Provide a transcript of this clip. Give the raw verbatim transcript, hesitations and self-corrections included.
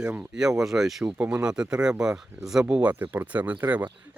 Я вважаю, що упоминати треба, забувати про це не треба.